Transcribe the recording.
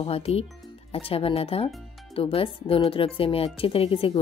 बहुत ही अच्छा बना था। तो बस दोनों तरफ से मैं अच्छे तरीके से।